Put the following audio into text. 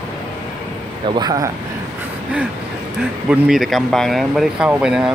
แต่ว่า บุญมีแต่กำบังนะไม่ได้เข้าไปนะครับ